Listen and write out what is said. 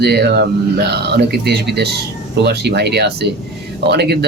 যে অনেকে দেশ বিদেশ প্রবাসী ভাইরে আছে, অনেকে।